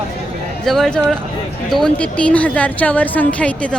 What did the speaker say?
जवळजवळ 2,000 ते 3 हजारच्या वर संख्या इथे.